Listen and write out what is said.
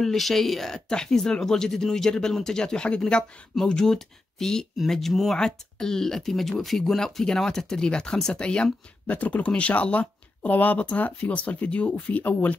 شيء، التحفيز للعضو الجديد انه يجرب المنتجات ويحقق نقاط، موجود في مجموعة في قنوات التدريبات 5 أيام. بترك لكم إن شاء الله روابطها في وصف الفيديو وفي أول.